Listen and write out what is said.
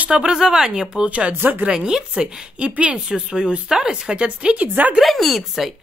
Что образование получают за границей и пенсию свою и старость хотят встретить за границей.